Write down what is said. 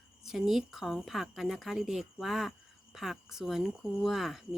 ชนิดของผักกันนะคะเด็กๆว่าผักสวนครัวมี